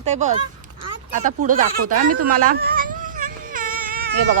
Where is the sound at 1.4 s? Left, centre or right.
Right.